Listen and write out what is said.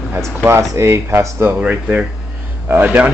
That's Class A pastel right there. Down